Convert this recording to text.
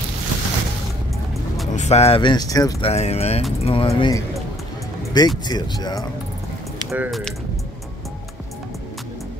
Them 5-inch tips thing, man. You know what I mean? Big tips, y'all.